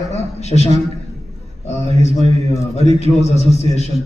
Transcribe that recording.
Shashank is my very close association.